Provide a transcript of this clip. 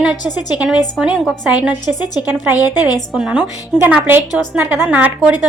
వచ్చేసి చికెన్ వేసుకొని ఇంకొక సైడ్ వచ్చేసి చికెన్ ఫ్రై అయితే వేసుకున్నాను. ఇంకా నా ప్లేట్ చూస్తున్నారు కదా, నాటుకోడితో.